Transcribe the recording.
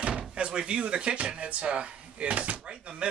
As we view the kitchen, it's right in the middle.